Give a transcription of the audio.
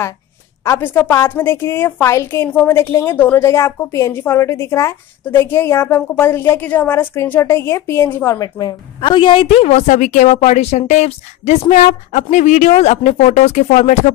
है। आप इसका पाथ में देखिए, फाइल के इन्फो में देख लेंगे, दोनों जगह आपको PNG format में दिख रहा है। तो देखिए यहाँ पे हमको पता चल गया कि जो हमारा स्क्रीनशॉट है ये PNG format में है। तो यही थी वो सभी came up audition tips जिसमें आप अपने वीडियोस, अपने फोटोज के फॉर्मेट को।